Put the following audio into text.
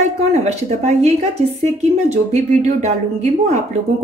Icon अवश्य दबाइएगा, जिससे कि मैं जो भी वीडियो डालूंगी वो आप लोगों को।